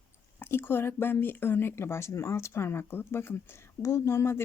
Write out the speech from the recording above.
İlk olarak ben bir örnekle başladım. Altı parmaklılık. Bakın bu normalde.